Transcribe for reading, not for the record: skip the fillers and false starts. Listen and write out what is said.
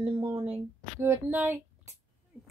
In the morning. Good night.